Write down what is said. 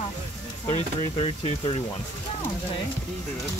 33, 32, 31. Okay.